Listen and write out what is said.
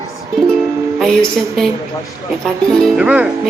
I used to think if I couldn't Değil mi?